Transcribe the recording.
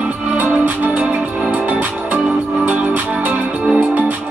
(no speech)